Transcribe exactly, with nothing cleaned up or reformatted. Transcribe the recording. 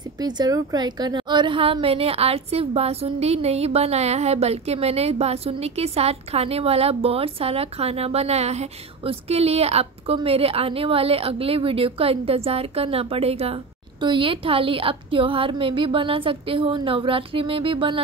Recipe ज़रूर try करना। और हाँ, मैंने आज सिर्फ बासुंदी नहीं बनाया है, बल्कि मैंने बासुंदी के साथ खाने वाला बहुत सारा खाना बनाया है। उसके लिए आपको मेरे आने वाले अगले वीडियो का इंतज़ार करना पड़ेगा। तो ये थाली आप त्योहार में भी बना सकते हो, नवरात्रि में भी बना।